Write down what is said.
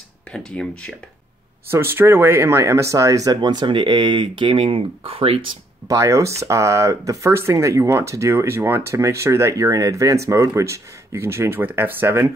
Pentium chip. So straight away in my MSI Z170A gaming crate BIOS, the first thing that you want to do is you want to make sure that you're in advanced mode, which you can change with F7.